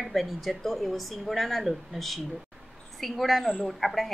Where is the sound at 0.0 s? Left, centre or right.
Centre.